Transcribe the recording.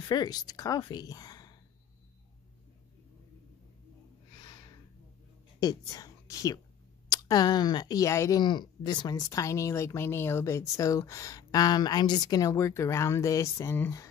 First, coffee. It's cute. Yeah, I didn't, this one's tiny like my Naobit, so I'm just gonna work around this and